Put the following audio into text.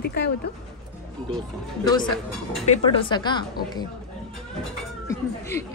ते काय होतं? डोसा. डोसा, पेपर डोसा का? ओके.